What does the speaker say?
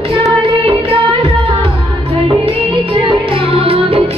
ચાલે દાદા ગઢવી ચડાવ.